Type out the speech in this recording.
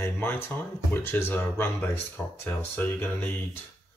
A Maitai, which is a rum-based cocktail. So you're going to need